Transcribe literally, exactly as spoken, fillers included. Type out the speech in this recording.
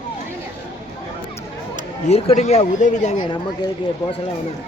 இருக்கட்டுங்க, உதவி தாங்க. நமக்கு எதுக்கு போசெல்லாம் வேணும்.